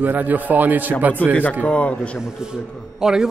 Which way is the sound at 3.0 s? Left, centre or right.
Centre.